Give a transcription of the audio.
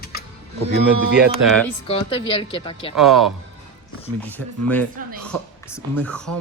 Kupimy dwie No, mamy te. Blisko, te wielkie takie. O! My dzisiaj, my.